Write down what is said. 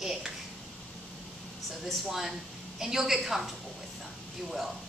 Ick. So this one, and you'll get comfortable with them. You will.